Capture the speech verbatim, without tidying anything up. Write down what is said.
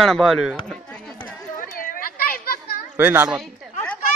బాలు పోయింది ఆట మొత్తం.